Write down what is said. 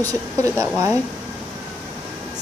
Put it that way.